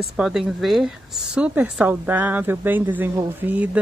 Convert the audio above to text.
Vocês podem ver, super saudável, bem desenvolvida.